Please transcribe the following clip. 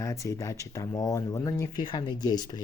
Націй, да, чи там ООН, воно ніфіга не дійствує.